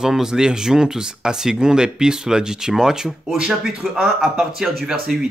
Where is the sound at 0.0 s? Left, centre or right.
Centre.